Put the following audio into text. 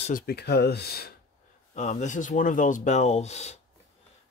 This is because this is one of those bells.